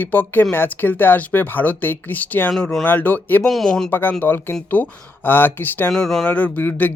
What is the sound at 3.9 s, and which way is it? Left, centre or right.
Speech, left.